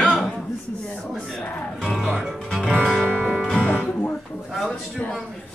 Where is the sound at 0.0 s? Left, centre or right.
Centre.